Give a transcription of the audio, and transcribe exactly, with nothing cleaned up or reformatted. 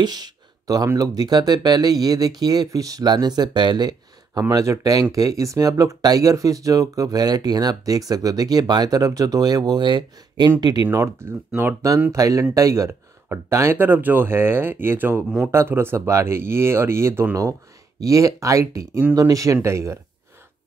Fish तो हम लोग दिखाते पहले, ये देखिए फिश लाने से पहले हमारा जो टैंक है इसमें आप लोग टाइगर फिश जो वैरायटी है ना आप देख सकते हो। देखिए बाएं तरफ जो दो है वो है N T T north northern Thailand tiger, और दाएं तरफ जो है ये जो मोटा थोड़ा सा बार है ये और ये दोनों, ये है I T Indonesian tiger.